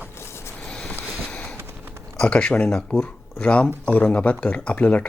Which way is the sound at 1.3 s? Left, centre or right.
Left.